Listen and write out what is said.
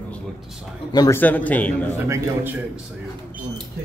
Those look the same. Number 17, though. Let me go check and see who number 17.